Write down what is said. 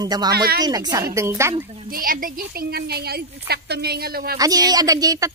Damamot ti nagsardengdan. Di adda di tingan nga eksakto nga lumabas. Adi adda di.